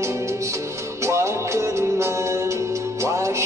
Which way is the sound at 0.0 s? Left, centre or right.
Right.